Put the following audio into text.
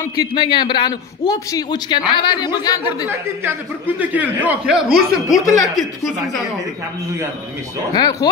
Ketmagan bir ani общий o'chganda avariya bo'lgandir deb. Portlab ketgandi, bir kunda keldi aka. Ro'za portlab ketdi ko'zimizdan oldida. Kabel uzilganini bilmaysiz. Ha, xo'p.